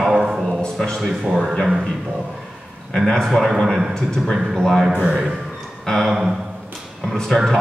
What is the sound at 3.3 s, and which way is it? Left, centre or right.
A man's voice, centre.